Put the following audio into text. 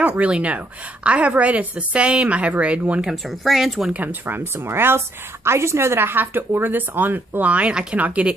Don't really know. I have read it's the same. I have read one comes from France, one comes from somewhere else. I just know that I have to order this online. I cannot get it.